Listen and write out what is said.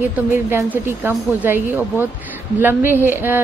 तो मेरी डेंसिटी कम हो जाएगी और बहुत लंबे